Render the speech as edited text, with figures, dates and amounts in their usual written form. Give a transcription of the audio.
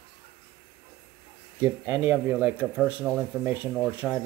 Give any of your like personal information or try to